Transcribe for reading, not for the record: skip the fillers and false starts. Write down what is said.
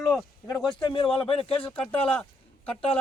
ఇక్కడికి వస్తే మీరు వాళ్ళపైన కేసులు కట్టాలా?